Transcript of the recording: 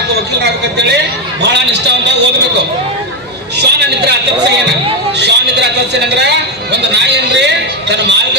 ವಕೀಲರಾಗಬೇಕಂತೇಳಿ ಬಹಳ ನಿಷ್ಠಾವಂತ ಓದಬೇಕು. ಶ್ವಾನ ನಿದ್ರಾ ತತ್ಸೇನ. ಶ್ವಾನ ನಿದ್ರಾ ತತ್ಸೇನ ಅಂದ್ರ ಒಂದು ನಾಯಿ ಏನ್ರಿ ತನ್ನ ಮಾಲಕ.